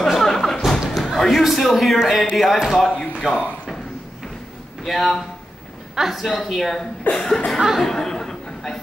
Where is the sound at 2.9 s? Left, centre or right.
Left.